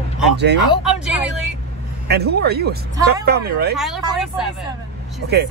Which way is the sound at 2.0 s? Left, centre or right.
Right.